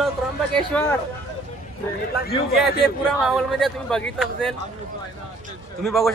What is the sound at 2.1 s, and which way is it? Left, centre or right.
Speech, left.